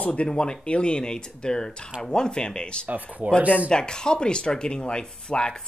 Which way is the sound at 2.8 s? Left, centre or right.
Right.